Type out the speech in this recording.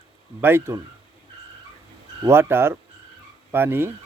Baitun. Water, পানি।